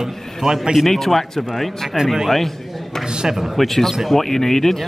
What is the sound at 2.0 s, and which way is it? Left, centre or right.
Speech, centre.